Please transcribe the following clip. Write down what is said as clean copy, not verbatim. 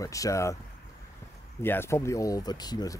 Which, yeah, it's probably all the cumulative